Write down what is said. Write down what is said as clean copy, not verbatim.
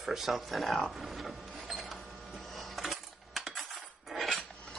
Or something out.